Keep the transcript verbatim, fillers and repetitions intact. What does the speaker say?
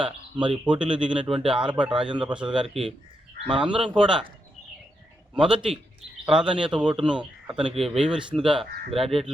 మరి పోటీలో దిగినటువంటి ఆలపాటి రాజేంద్ర ప్రసాద్ గారికి మనందరం కూడా మొదటి ప్రాధాన్యత ఓటును అతనికి వేయవలసిందిగా గ్రాడ్యుయేట్లు.